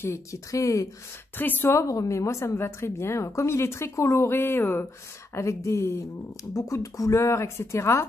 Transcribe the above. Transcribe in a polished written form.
Qui est très, très sobre, mais moi ça me va très bien. Comme il est très coloré, avec beaucoup de couleurs, etc.